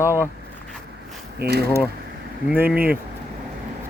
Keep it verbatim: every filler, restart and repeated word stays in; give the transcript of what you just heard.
Я його не міг.